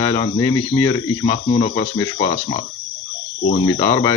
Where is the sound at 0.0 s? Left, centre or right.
Centre.